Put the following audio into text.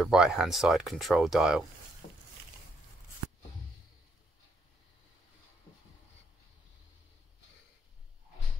The right hand side control dial.